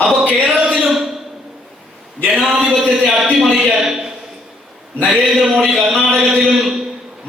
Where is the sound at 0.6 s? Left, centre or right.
Centre.